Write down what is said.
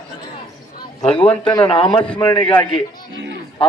ಭಗವಂತನ ನಾಮಸ್ಮರಣೆಗಾಗಿ. ಆ.